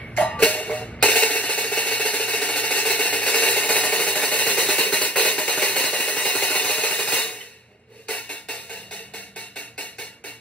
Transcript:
(no speech)